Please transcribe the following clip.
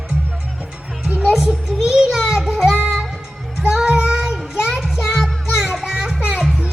तिनं शिकविला धडा स्वराज्याच्या काळासाठी.